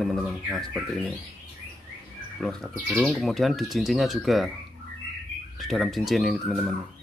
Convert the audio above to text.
Teman-teman. Nah, seperti ini pelumas kaki burung. Kemudian di cincinnya juga, di dalam cincin ini teman-teman.